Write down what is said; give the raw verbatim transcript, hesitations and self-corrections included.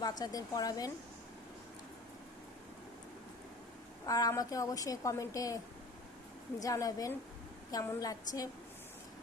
বাচ্চাদের পড়াবেন। আর আমাকে অবশ্যই কমেন্টে জানাবেন কেমন লাগছে।